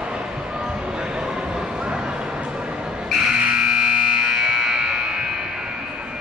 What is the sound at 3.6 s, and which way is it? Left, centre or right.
Music, right.